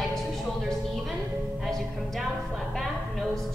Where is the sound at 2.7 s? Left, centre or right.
Centre.